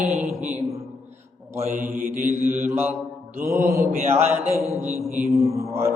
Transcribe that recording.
আলাইহিম গায়রিল মাগদুবি আলাইহিম।